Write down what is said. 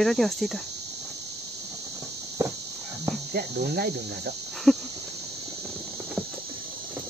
नि अस्ति त। त्यहाँ ढुङ्गै ढुङ्गा छ।